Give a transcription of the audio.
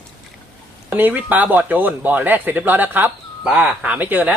ตอนนี้วิทย์ปลาบ่อโจรบ่อแรกเสร็จเรียบร้อยแล้วครับปลาหาไม่เจอแล้ว